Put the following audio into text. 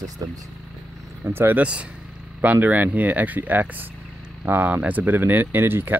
Systems. And so this bund around here actually acts as a bit of an energy